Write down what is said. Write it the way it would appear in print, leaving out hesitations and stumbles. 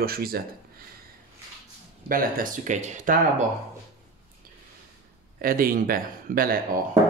Vizet beletesszük egy tálba, edénybe, bele a